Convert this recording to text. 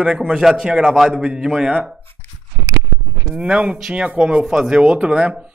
Né, como eu já tinha gravado o vídeo de manhã, não tinha como eu fazer outro, né?